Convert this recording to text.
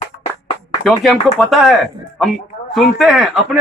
क्योंकि हमको पता है, हम सुनते हैं अपने।